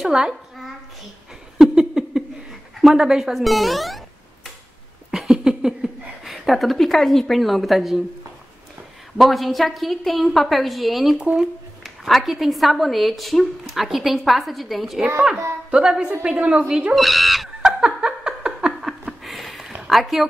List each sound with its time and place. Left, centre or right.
0.0 s a woman's voice: centre
1.6 s a sound: centre
2.9 s a woman's voice: centre
5.1 s speech: centre
9.2 s a woman's voice: centre
16.9 s a woman's voice: centre
17.6 s laughter: centre
19.0 s a sound: centre
19.9 s a woman's voice: centre